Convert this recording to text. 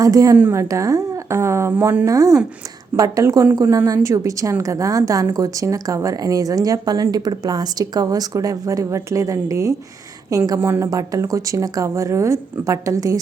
అదే అనమాట. మొన్న బట్టలు కొనుక్కున్నానని చూపించాను కదా, దానికి వచ్చిన కవర్. నిజం చెప్పాలంటే ఇప్పుడు ప్లాస్టిక్ కవర్స్ కూడా ఎవ్వరు ఇవ్వట్లేదండి. ఇంకా మొన్న బట్టలకు వచ్చిన కవరు బట్టలు.